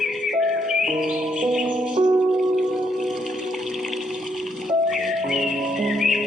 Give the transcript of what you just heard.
(no speech)